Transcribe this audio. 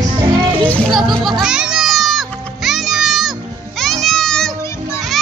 Hello! Hello! Hello!